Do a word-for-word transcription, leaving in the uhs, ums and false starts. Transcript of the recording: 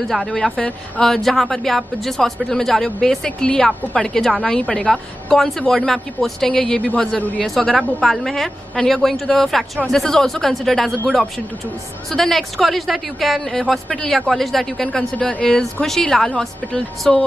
जा रहे हो या फिर जहाँ पर भी आप जिस हॉस्पिटल में जा रहे हो, बेसिकली आपको पढ़ के जाना ही पड़ेगा। कौन से वार्ड में आपकी पोस्टिंग है ये भी बहुत ज़रूरी है। सो, अगर आप भोपाल में हैं and you are going to the fracture, this is also considered as a good option to choose. So the next college that you can hospital या college that you can consider is Khushi Lal Hospital. So.